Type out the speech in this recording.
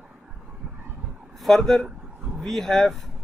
Further, we have